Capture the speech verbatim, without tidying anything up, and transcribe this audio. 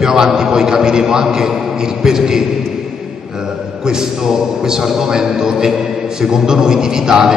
Più avanti poi capiremo anche il perché eh, questo, questo argomento è secondo noi di vitale.